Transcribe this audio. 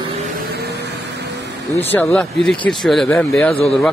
İnşallah birikir şöyle bembeyaz olur. Bak.